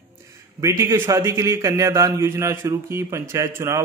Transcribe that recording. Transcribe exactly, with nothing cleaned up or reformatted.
बेटी के शादी के लिए कन्यादान योजना शुरू की। पंचायत चुनाव।